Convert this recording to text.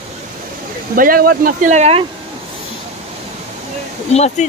भैया को बहुत मस्ती लगा है, मस्ती।